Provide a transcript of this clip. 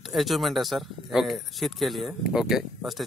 Achievement है sir शीत के लिए। ओके। फर्स्ट।